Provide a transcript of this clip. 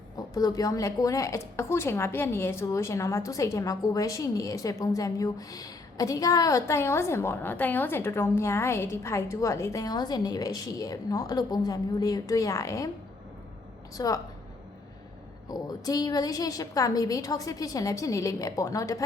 ဟိုဘယ်လိုပြောမလဲကိုနဲ့အခုချိန်မှာပြက်နေရဆိုလို့ရှင်တော့မှသူ့စိတ်ထဲမှာကိုပဲရှိနေရဆိုတဲ့ပုံစံမျိုး။အဓိကကတော့သံယောဇဉ်ပေါ့နော်သံယောဇဉ်တော်တော်များရယ်ဒီ pile 2ကလေသံယောဇဉ်နေပဲရှိရယ်နော်အဲ့လိုပုံစံမျိုးလေးကိုတွေ့ရတယ်ဆိုတော့ဟိုဒီ relationship က maybe toxic ဖြစ်ချင်လည်းဖြစ်နေလိမ့်မယ်ပေါ့နော်တစ်ဖက်။